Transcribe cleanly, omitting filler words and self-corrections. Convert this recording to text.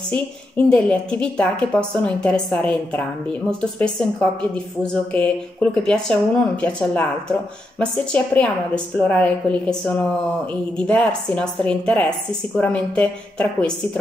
In delle attività che possono interessare entrambi. Molto spesso in coppia è diffuso che quello che piace a uno non piace all'altro, ma se ci apriamo ad esplorare quelli che sono i diversi nostri interessi, sicuramente tra questi